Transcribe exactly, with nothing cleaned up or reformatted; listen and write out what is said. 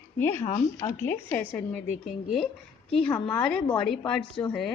ये हम अगले सेशन में देखेंगे कि हमारे बॉडी पार्ट्स जो है।